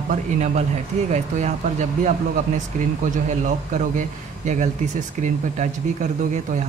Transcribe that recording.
पर इनेबल है, ठीक है गाइस। तो यहाँ पर जब भी आप लोग अपने स्क्रीन को जो है लॉक करोगे या गलती से स्क्रीन पे टच भी कर दोगे तो यहाँ